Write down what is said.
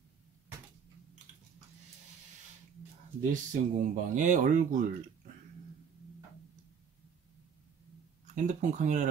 닐슨 공방의 얼굴. 핸드폰 카메라.